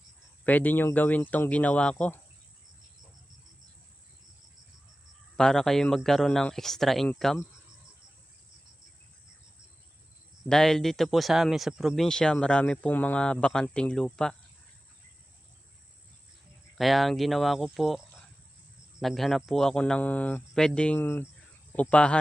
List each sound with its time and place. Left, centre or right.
0.4 s speech: left
5.4 s speech: centre
10.5 s speech: centre
16.7 s speech: centre
19.8 s speech: centre
21.0 s speech: left
21.7 s speech: centre